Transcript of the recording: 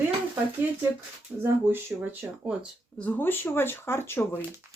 Один пакетик загущувача. От, згущувач харчовий.